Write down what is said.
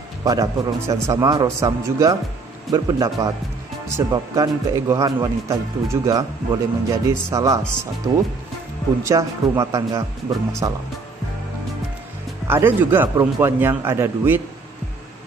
Pada perkongsian sama, Rosam juga berpendapat disebabkan keegohan wanita itu juga boleh menjadi salah satu punca rumah tangga bermasalah. Ada juga perempuan yang ada duit.